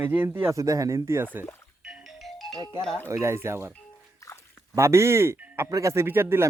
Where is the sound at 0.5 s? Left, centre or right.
Right.